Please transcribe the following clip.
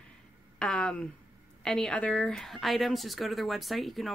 Any other items, just go to their website. You can